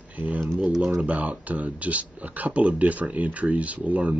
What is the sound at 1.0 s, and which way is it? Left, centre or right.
Speech, right.